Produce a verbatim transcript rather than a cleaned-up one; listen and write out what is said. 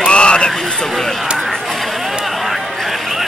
Ah, that move's so good.